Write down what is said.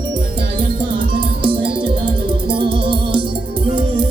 ว่าตายังปรารถนาบ่ได้จะลาจะลงมอน